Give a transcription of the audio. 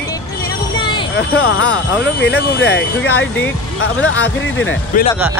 हाँ, हम लोग मेला घूमने आए क्योंकि आज डेट मतलब आखिरी दिन है मेला का।